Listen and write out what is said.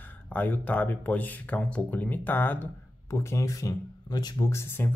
Aí o Tab pode ficar um pouco limitado, porque, enfim, notebook você sempre